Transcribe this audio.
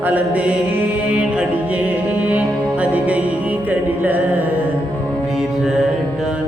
அலந்தேன் அடியேன் அதிகை கடில வீரட்டான.